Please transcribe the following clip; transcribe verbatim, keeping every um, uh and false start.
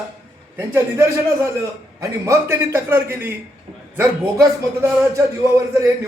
त्यांच्या निदर्शनास आलं आणि मग त्यांनी तक्रार केली. जर बोगस मतदाराच्या जीवावर जर हे.